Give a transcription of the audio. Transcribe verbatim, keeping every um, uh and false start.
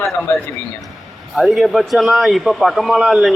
சம்பாதிச்சிருக்கீங்க? அதிகபட்சம்னா இப்போ பக்கமாலாம் இல்லைங்க.